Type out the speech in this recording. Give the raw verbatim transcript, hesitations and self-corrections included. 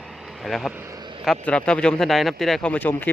ไปแล้วครับครับสำหรับท่านผู้ชมท่านใดนะครับที่ได้เข้ามาชมคลิป